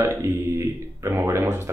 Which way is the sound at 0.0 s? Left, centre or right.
Right.